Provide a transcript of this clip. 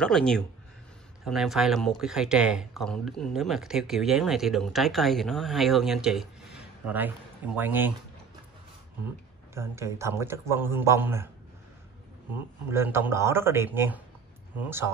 Rất là nhiều. Hôm nay em phay là một cái khay trà, còn nếu mà theo kiểu dáng này thì đựng trái cây thì nó hay hơn nha anh chị. Rồi đây em quay ngang. Cho anh chị thầm cái chất vân hương bông nè. Lên tông đỏ rất là đẹp nha. Sọ.